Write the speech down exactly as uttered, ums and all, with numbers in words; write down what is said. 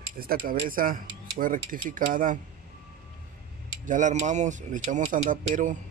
Esta cabeza fue rectificada. Ya la armamos, le echamos a andar, pero.